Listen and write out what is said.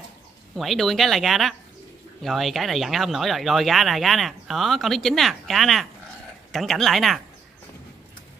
Quẩy đuôi cái là ra đó. Rồi cái này dặn không nổi rồi. Rồi ra nè, ra nè. Đó, con thứ 9 nè, ra nè. Cận cảnh lại nè.